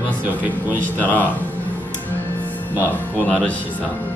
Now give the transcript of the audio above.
ますよ。結婚したらまあこうなるしさ。